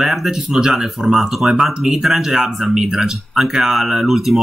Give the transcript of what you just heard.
Verde ci sono già nel formato, come Bant Midrange e Abzan Midrange, anche all'ultimo